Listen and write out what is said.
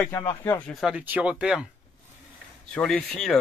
Avec un marqueur, je vais faire des petits repères sur les fils.